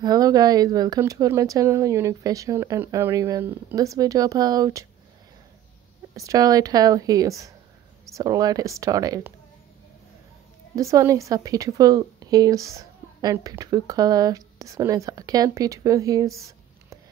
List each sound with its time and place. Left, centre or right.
0.0 s a woman's voice: centre
6.1 s a woman's voice: centre
10.8 s a woman's voice: centre
16.3 s a sound: centre